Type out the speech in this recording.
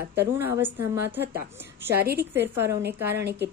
તરુણાવસ્થામાં થતા શારીરિક ફેરફારોને કારણે.